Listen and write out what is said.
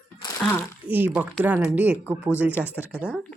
ఈ భక్తురాలండి ఎక్కువ పూజలు చేస్తారు కదా.